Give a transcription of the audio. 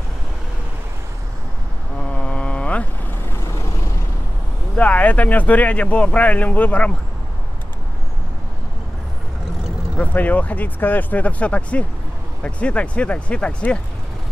Да, это междурядье было правильным выбором. Господи, вы хотите сказать, что это все такси? Такси, такси, такси, такси.